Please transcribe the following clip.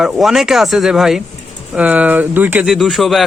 আর অনেকে আছে যে ভাই 2 কেজি 200 বা